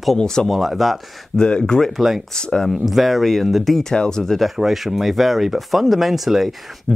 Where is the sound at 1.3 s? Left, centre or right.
Centre.